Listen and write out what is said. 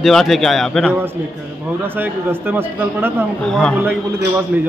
देवास लेके आए आप, है ना? देवास लेके आए। भौरा सा एक रास्ते में अस्पताल पड़ा था हमको, वहाँ बोला कि बोले देवास ले जाओ।